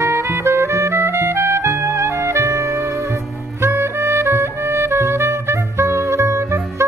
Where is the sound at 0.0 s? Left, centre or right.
Right.